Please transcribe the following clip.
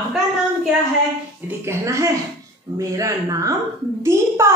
आपका नाम क्या है? यदि कहना है मेरा नाम दीपा।